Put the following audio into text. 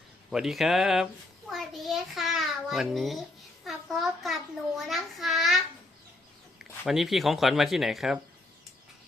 สวัสดีครับ สวัสดีค่ะ วันนี้ มาพบกับหนูนะคะ วันนี้พี่ของขวัญมาที่ไหนครับ